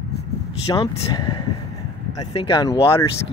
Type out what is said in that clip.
Jumped, I think, on water ski.